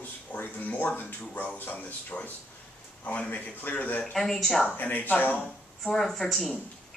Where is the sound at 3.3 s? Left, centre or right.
Left.